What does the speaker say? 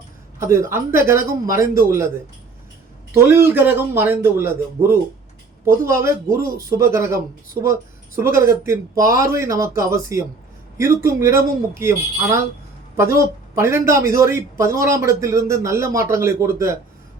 அது அந்த கிரகம் மறைந்து உள்ளது. தொழில் கிரகம் மறைந்து உள்ளது. குரு பொதுவாகவே குரு சுபகிரகம். சுபகிரகத்தின் பார்வை நமக்கு அவசியம். இருக்கும் இடமும் முக்கியம். ஆனால் 12ஆம் இதுவரை 11ஆம் இடத்திலிருந்து நல்ல மாற்றங்களை கொடுத்த